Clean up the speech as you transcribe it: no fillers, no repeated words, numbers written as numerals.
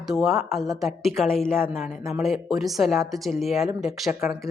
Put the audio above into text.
ദുആ അള്ള തട്ടിക്കളയില്ല എന്നാണ്. നമ്മൾ ഒരു സ്വലാത്ത് ചൊല്ലിയാലും ലക്ഷക്കണക്കിന്.